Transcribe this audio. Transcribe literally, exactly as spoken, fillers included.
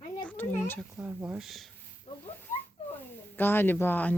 Burada oyuncaklar var. Galiba anne.